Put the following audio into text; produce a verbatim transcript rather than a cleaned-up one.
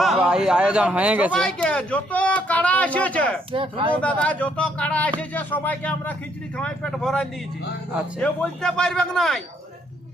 এই আয়োজন হয়ে গেছে। সবাইকে যত কাড়া এসেছে, শোনো দাদা, যত কাড়া এসেছে সবাইকে আমরা খিচড়ি খাওয়াই পেট ভরাই দিয়েছি। আচ্ছা। কেউ বলতে পারবে নাই।